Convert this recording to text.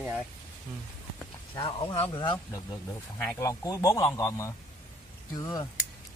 Nhà. Ừ. Sao ổn không, được không? Được được được, hai cái lon cuối, 4 lon rồi mà. Chưa.